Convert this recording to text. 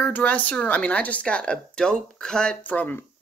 Hairdresser. I mean, I just got a dope cut from